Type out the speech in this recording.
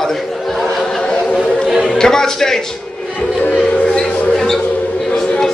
Come on stage.